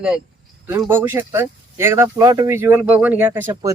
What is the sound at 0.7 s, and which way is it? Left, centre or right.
Speech, centre.